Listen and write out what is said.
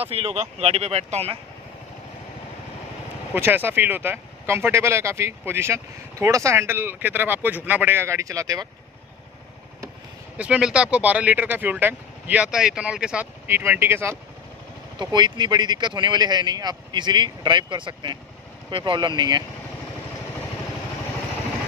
Feel होगा गाड़ी पे बैठता हूँ मैं, कुछ ऐसा फील होता है। कंफर्टेबल है काफ़ी पोजीशन। थोड़ा सा हैंडल की तरफ आपको झुकना पड़ेगा गाड़ी चलाते वक्त। इसमें मिलता है आपको 12 लीटर का फ्यूल टैंक। ये आता है इथेनॉल के साथ, E20 के साथ, तो कोई इतनी बड़ी दिक्कत होने वाली है नहीं, आप इजीली ड्राइव कर सकते हैं, कोई प्रॉब्लम नहीं है।